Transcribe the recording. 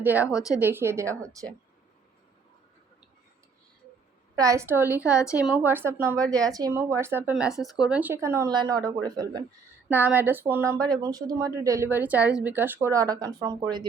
দেওয়া হচ্ছে, দেখিয়ে দেওয়া হচ্ছে। প্রাইসটাও লেখা আছে, imo WhatsApp number দেওয়া আছে, ইমো হোয়াটসঅ্যাপে মেসেজ করবেন, সেখানে অনলাইনে অর্ডার করে ফেলবেন। নাম, address, phone number এবং শুধুমাত্র ডেলিভারি চার্জ বিকাশ করে অর্ডার কনফার্ম করে দিবেন।